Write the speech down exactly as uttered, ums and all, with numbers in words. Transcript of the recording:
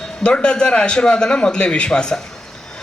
ದೊಡ್ಡ ಅಜ್ಜರ ಆಶೀರ್ವಾದನ ಮೊದಲೇ ವಿಶ್ವಾಸ.